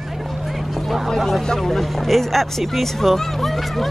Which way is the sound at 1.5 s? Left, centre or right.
Centre.